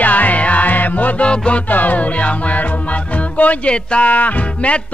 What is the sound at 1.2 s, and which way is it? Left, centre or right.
Music, left.